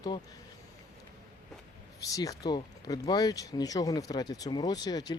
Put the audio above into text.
Всі, хто придбають, нічого не втратять в цьому році, а тільки.